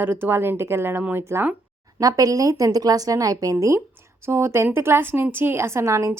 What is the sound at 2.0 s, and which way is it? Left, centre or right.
A woman's voice, right.